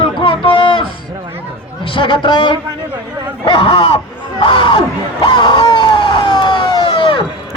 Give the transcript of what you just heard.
কুদ্দুস, সেক্ষেত্রে ওহাব।